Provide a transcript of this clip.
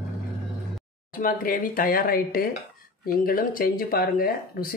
Rajma gravy தயாராகிட்டு நீங்களும் செஞ்சு பாருங்கள். ருசி.